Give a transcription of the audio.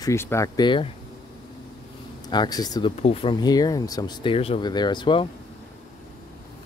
Trees back there. Access to the pool from here and some stairs over there as well.